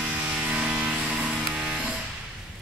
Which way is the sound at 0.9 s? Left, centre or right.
Right.